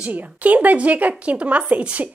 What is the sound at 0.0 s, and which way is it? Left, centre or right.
A woman's voice, right.